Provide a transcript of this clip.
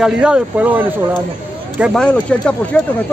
Realidad del pueblo venezolano, que es más del 80% en estos